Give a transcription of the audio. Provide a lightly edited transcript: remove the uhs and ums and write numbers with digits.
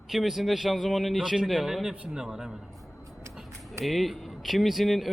Kimisinde şanzımanın Dört çekerlerin içinde var. hepsinde var hemen. Kimisinin.